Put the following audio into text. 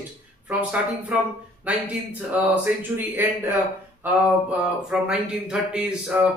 From starting from 19th century and from 1930s.